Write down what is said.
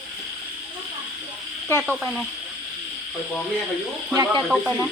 แก้โต๊ะไปไหน คอยบอกแม่เขาอยู่ เนี่ยแก้โต๊ะไปนะ